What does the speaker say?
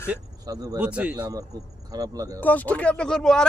সাজু ভাই বুঝছি। দেখলে আমার খুব খারাপ লাগে। কষ্ট কেমনে করবো? আর।